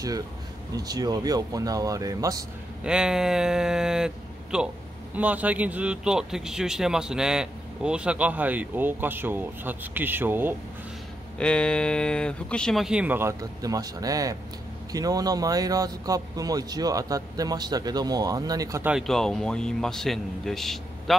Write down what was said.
週日曜日行われます。まあ最近ずっと的中してますね。大阪杯、桜花賞、皐月賞、福島牝馬が当たってましたね。昨日のマイラーズカップも一応当たってましたけども、あんなに硬いとは思いませんでした。